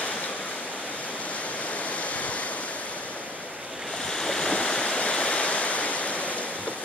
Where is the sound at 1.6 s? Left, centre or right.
Left.